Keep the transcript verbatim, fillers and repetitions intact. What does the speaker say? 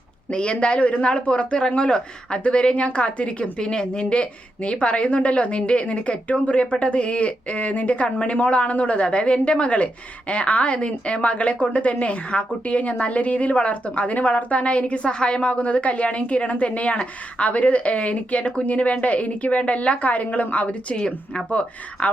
നീ എന്തായാലും ഒരു നാൾ പുറത്തിറങ്ങുമല്ലോ, അതുവരെ ഞാൻ കാത്തിരിക്കും. പിന്നെ നിന്റെ നീ പറയുന്നുണ്ടല്ലോ നിന്റെ നിനക്ക് ഏറ്റവും പ്രിയപ്പെട്ടത് ഈ നിന്റെ കൺമണി മോളാണെന്നുള്ളത്, അതായത് എന്റെ മകള്. ആ മകളെ കൊണ്ട് തന്നെ ആ കുട്ടിയെ ഞാൻ നല്ല രീതിയിൽ വളർത്തും. അതിന് വളർത്താനായി എനിക്ക് സഹായമാകുന്നത് കല്യാണിയും കിരണും തന്നെയാണ്. അവർ എനിക്ക് എന്റെ കുഞ്ഞിന് വേണ്ട എനിക്ക് വേണ്ട എല്ലാ കാര്യങ്ങളും അവർ ചെയ്യും. അപ്പോൾ.